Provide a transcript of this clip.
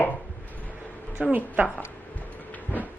좀 이따가.